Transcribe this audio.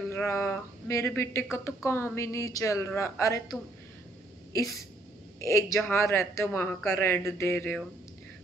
रहा, मेरे बेटे का तो काम ही नहीं चल रहा। अरे तुम इस एक जहाँ रहते हो वहाँ का रेंट दे रहे हो।